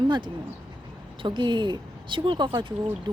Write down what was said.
한마디면. 저기 시골 가가지고.